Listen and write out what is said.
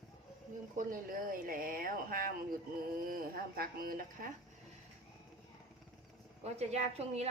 เริ่มข้นเรื่อยๆแล้ว ห้ามหยุดมือ ห้ามพักมือนะคะ ก็จะยากช่วงนี้